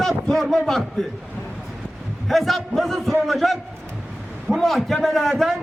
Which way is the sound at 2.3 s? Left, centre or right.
Centre.